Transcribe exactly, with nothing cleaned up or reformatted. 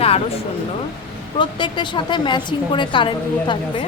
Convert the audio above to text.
আরো সুন্দর। প্রত্যেকটার সাথে ম্যাচিং করে কানের দুল থাকবে।